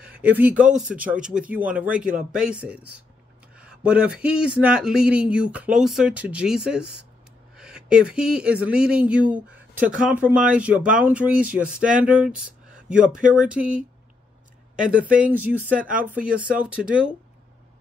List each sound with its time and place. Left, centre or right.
0.0 s a man's voice: centre